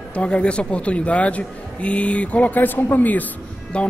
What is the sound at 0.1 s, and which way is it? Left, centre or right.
A man's voice, centre.